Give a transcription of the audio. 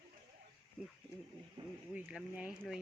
อุ้ย อุ้ย อุ้ย ลำไยหน่วย